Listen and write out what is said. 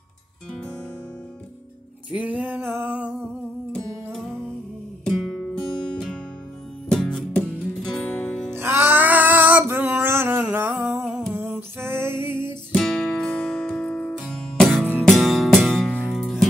Feeling all alone. I've been running on faith.